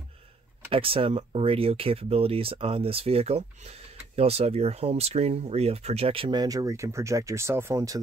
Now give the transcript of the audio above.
XM radio capabilities on this vehicle. You also have your home screen where you have projection manager, where you can project your cell phone to